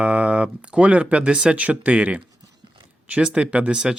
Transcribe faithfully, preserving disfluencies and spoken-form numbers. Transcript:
Колір п'ятдесят чотири. Чистий п'ятдесят.